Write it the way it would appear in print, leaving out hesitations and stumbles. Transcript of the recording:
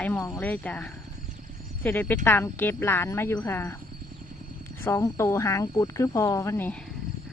หมองเลยจ้ะ จะได้ไปตามเก็บหลานมาอยู่ค่ะ สองตัวหางกุดคือพอมันนี่